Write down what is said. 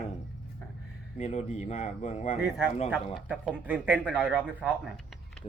เมโลดี้มาเบิ่งว่าง นี่ถ้า ทำนองจังหวะ ถ้าผมตื่นเต้นไปหน่อยร้องไม่เพราะนะ